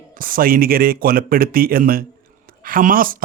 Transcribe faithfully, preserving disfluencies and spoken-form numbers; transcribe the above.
സൈനികരെ കൊലപ്പെടുത്തി എന്ന് ഹമാസ്.